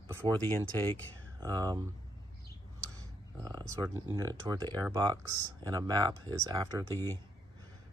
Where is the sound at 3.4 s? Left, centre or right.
Centre.